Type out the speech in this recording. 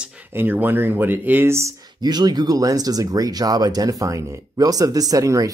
and you're wondering what it is, usually Google Lens does a great job identifying it. We also have this setting right